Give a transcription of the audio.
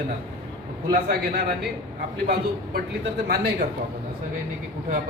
देणार, खुलासा घेणार आणि आपली बाजू पटली तर ते मान्यही करतो आपण. असं काही नाही की कुठं आपण.